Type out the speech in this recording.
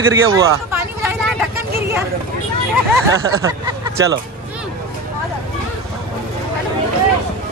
गिर गया बुआ, पानी ढक्कन गिर गया। चलो।